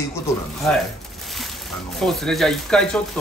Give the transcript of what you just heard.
いうことなんですよね。はい、そうですね。じゃあ一回ちょっと。